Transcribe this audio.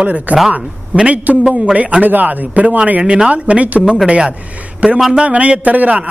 இருக்கிறான். வினை துன்பம் உங்களை அணுகாது. பெருமானை எண்ணினால் வினை துன்பம் கிடையாது. பெருமான் தான் வினையை தருகிறான்.